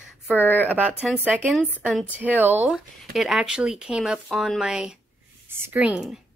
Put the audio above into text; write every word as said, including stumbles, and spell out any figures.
For about ten seconds until it actually came up on my screen.